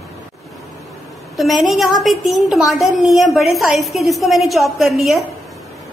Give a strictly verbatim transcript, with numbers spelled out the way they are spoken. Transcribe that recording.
तो मैंने यहाँ पे तीन टमाटर लिए हैं बड़े साइज के, जिसको मैंने चॉप कर लिया है।